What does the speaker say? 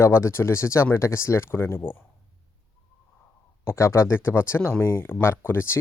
আমাদের চলে এসেছে, আমরা এটাকে সিলেক্ট করে নেব। ওকে, আপনারা দেখতে পাচ্ছেন আমি মার্ক করেছি।